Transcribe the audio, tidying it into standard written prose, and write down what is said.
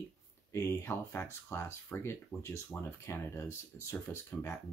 A Halifax-class frigate, which is one of Canada's surface combatant